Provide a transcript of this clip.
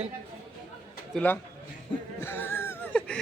तुला.